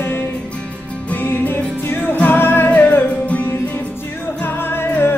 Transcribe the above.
We lift you higher, we lift you higher.